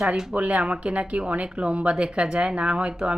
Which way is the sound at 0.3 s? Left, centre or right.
Right.